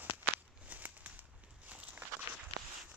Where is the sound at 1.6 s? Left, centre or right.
Right.